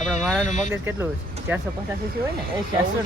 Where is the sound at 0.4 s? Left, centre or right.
Centre.